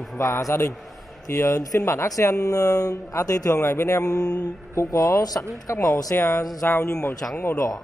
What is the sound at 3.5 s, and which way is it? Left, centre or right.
Speech, left.